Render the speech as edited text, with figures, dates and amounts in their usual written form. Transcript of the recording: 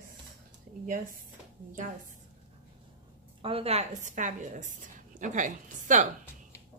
Yes, yes. All of that is fabulous. Okay, so.